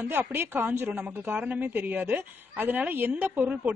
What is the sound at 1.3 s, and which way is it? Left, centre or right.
Speech, right.